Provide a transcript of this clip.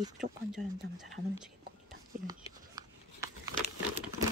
이쪽 관절한다면 잘 안 움직일 겁니다. 이런 식으로.